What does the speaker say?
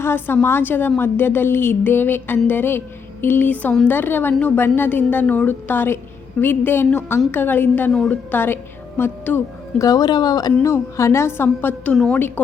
ಸಮಾಜದ ಮಧ್ಯದಲ್ಲಿ ಇದ್ದೇವೆ ಅಂದರೆ ಇಲ್ಲಿ ಸೌಂದರ್ಯವನ್ನು ಬಣ್ಣದಿಂದ ನೋಡುತ್ತಾರೆ, ವಿದ್ಯೆಯನ್ನು ಅಂಕಗಳಿಂದ ನೋಡುತ್ತಾರೆ ಮತ್ತು ಗೌರವವನ್ನು ಹಣ ಸಂಪತ್ತು ನೋಡಿ.